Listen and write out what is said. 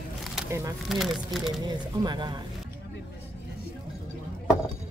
And my friend is eating this. Oh my God.